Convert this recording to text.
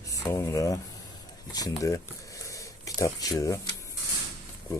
Sonra içinde kitapçığı.